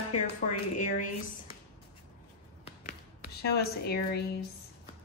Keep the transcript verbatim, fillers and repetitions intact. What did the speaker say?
Here for you, Aries. Show us Aries.